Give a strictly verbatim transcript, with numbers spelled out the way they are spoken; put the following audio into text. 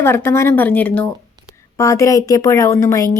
വർത്തമാനം പറഞ്ഞിരുന്നു. പാതിര എത്തിയപ്പോഴാ ഒന്ന് മയങ്ങി.